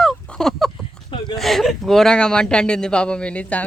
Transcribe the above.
ఘోరంగా మంటండింది పాపం ఎలిసా.